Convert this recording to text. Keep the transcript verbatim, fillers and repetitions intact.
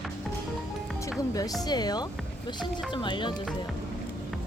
지금 몇 시예요? 몇 시인지 좀 알려주세요.